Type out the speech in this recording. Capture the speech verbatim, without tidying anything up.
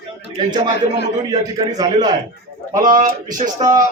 यांच्या माध्यमामधून या ठिकाणी झालेला आहे. मला विशेषतः.